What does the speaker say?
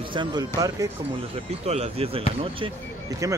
Iniciando el parque, como les repito, a las 10 de la noche. Y qué